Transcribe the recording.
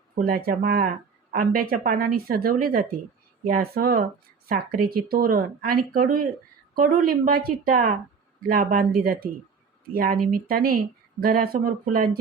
फुलाच्या माळा आंब्याच्या पानांनी सजवले जाते. यासह साखरेचे तोरण आणि कडुलिंबाची टाळ बांधली जाते. या निमित्ताने घरासमोर फुलांचे.